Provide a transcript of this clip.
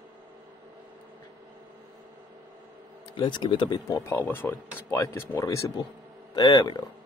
Let's give it a bit more power so the spike is more visible. There we go.